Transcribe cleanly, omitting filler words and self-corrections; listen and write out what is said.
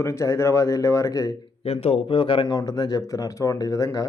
నుంచి హైదరాబాద్ వెళ్ళే వారికి ఎంతో ఉపయోగకరంగా ఉంటుందని చెప్తున్నారు. చూడండి, ఈ విధంగా.